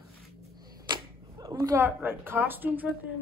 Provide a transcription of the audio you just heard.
We got like costumes right there.